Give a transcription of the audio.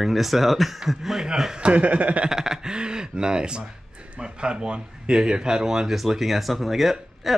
Bring this out. You might have. Nice. My Padawan. Here, Padawan just looking at something like, yep.